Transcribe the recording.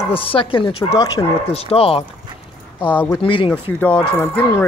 The second introduction with this dog, with meeting a few dogs, and I'm getting ready.